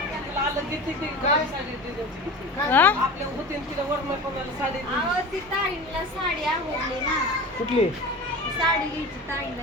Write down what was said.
आलं की ती साडी दिली. हा? आपल्या होते तिला वरमाय कोणाला साडी दिली. अहो, ती ताईंला साडी आवडली ना. कुठली? साडी घ्यायची ताईला.